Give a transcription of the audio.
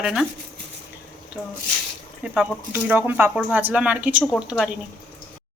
না। তো এই পাঁপড়, দুই রকম পাঁপড় ভাজলাম, আর কিছু করতে পারিনি।